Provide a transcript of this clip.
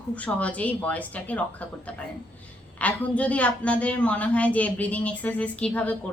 খুব সহজেই ভয়েসটাকে রক্ষা করতে পারেন। এখন যদি আপনাদের মনে হয় যে ব্রিদিং এক্সারসাইজ কিভাবে